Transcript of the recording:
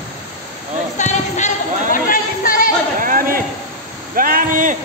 दामी दामी।